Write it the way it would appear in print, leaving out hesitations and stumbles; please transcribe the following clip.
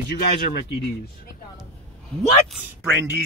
You guys are Mickey D's. McDonald's. What? Brendy's.